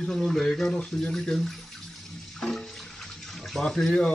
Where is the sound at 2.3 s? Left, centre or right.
Centre.